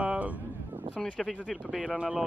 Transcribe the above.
Som ni ska fixa till på bilen eller?